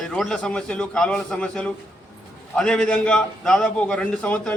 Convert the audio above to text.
రోడ్ల సమస్యలు, కాలువల సమస్యలు, అదేవిధంగా దాదాపు ఒక 2 సంవత్సరాల.